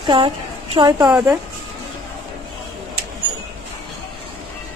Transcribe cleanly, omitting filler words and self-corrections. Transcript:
Start, try powder.